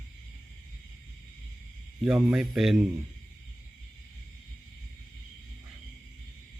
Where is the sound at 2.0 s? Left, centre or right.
Centre.